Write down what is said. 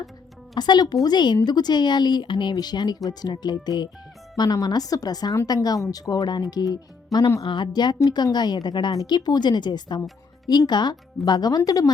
అసలు పూజ ఎందుకు చేయాలి అనే విషయానికి వచ్చినట్లయితే, మన మనస్సు ప్రశాంతంగా ఉంచుకోవడానికి, మనం ఆధ్యాత్మికంగా ఎదగడానికి పూజను చేస్తాము. ఇంకా భగవంతుడు.